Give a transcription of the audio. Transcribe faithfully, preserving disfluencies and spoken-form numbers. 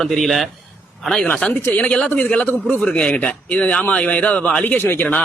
தெரியல. ஆனா இதை நான் சந்திச்ச எனக்கு எல்லாத்துக்கும் இதுக்கு எல்லாத்துக்கும் ப்ரூஃப் இருக்கு என்கிட்ட. இது ஆமா, இவன் ஏதாவது அலிகேஷன் வைக்கிறேனா?